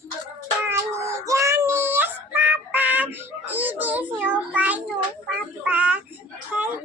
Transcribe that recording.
Johnny, Johnny, yes, Papa. It is no pie, no Papa.